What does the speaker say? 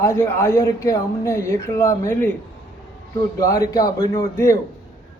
આજ આયર કે અમને એકલા મેલી તું દ્વારકા બન્યો દેવ.